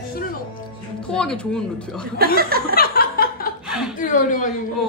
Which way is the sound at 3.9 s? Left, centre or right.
Left.